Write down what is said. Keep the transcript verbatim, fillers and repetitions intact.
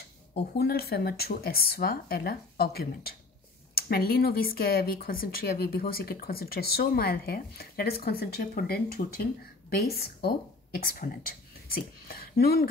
Og hundrede og femogtyve er svar eller argument. Men lige nu vi skal vi koncentrere, vi behøver ikke koncentrere så meget her. Lad os koncentrere på den to ting, base og exponent. Se, nogle.